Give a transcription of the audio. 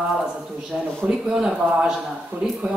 Za tu ženu, koliko je ona važna, koliko je